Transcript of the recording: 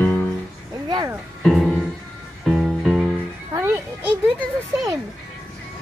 জানো, আরে এই দুইটা তো সেম।